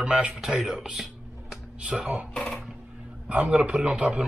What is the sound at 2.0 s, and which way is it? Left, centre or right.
A man's voice, right.